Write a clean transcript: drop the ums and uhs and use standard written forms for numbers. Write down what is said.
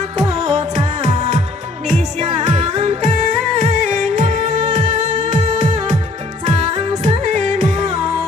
歌唱，你想给我唱什么？